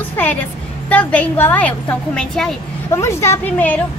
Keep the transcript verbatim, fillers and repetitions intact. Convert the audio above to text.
Férias também igual a eu, então comente aí. Vamos dar primeiro.